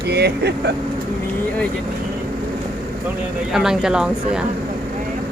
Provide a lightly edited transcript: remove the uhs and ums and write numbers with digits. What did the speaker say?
เค พรุ่งนี้เอ้ยเย็นนี้ ต้องเรียนเลย กำลังจะลองเสื้อ